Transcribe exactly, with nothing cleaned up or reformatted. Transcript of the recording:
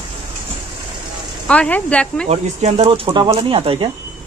और है ब्लैक में। और इसके अंदर वो छोटा वाला नहीं आता है क्या?